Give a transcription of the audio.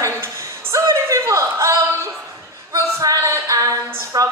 So many people. Rogue Planet and Rob.